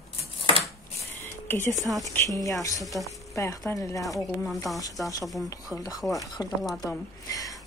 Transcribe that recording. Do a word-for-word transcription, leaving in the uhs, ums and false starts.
Gecə saat ikinin yarısıdır. Bayaqdan elə oğlumla danışa-danışa bunu xırda, xırdaladım.